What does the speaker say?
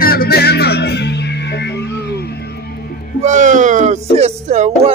Alabama. Whoa, sister, what?